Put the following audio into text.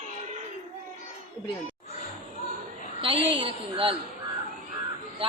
இப்படி வந்து கையை இறக்குங்கள்.